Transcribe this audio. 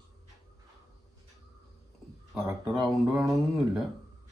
Correct round വേണമെന്നൊന്നുമില്ല.